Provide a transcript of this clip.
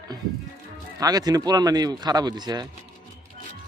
আগে থেকে পুরান মানে খারাপ হইতেছে।